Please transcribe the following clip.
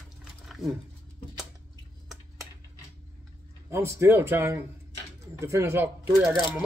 I'm still trying to finish off three I got in my